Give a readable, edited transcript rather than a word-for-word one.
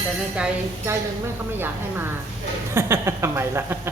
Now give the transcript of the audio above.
แต่ในใจใจหนึ่งแม่ก็ไม่อยากให้มา ทำไมล่ะ?